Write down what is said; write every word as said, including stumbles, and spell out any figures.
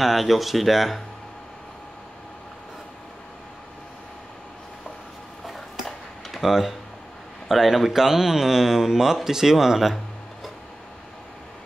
Yoshida. Rồi ở đây nó bị cấn mớp tí xíu ha nè.